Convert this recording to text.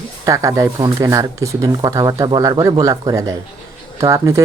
টাকা দেয় ফোন কেনার, কিছুদিন কথাবার্তা বলার পরে ব্লক করে দেয়। তো আপনি তো।